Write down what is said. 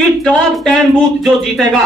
Top 10 booth जो जीतेगा।